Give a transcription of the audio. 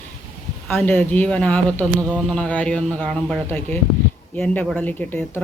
അതിന്റെ ജീവനാപത്തെന്ന് തോന്നണ കാര്യമെന്ന് കാണുമ്പോഴത്തേക്ക് എന്റെ പെടലിക്കിട്ട് എത്ര.